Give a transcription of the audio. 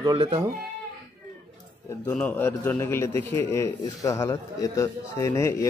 जोड़ लेता हूँ। ये दोनों वायर जोड़ने के लिए देखिए ये इसका हालत ये तो सही नहीं, ये।